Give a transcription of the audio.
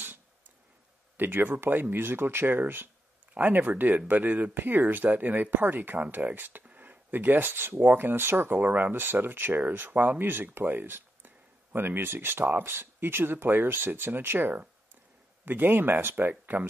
Did you ever play musical chairs? I never did, but it appears that in a party context, the guests walk in a circle around a set of chairs while music plays. When the music stops, each of the players sits in a chair. The game aspect comes